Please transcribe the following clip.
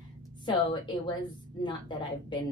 So it was not that I've been